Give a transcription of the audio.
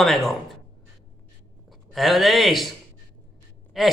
Come conto? Avete visto?